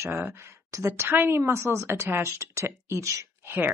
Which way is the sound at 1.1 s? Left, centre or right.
Right.